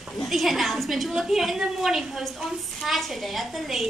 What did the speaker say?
The announcement will appear in the Morning Post on Saturday at the latest.